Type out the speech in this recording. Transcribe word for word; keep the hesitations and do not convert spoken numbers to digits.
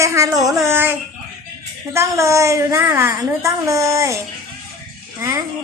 ฮัลโหลเลย ไม่ต้องเลยดูหน้าล่ะไม่ต้องเลย นะ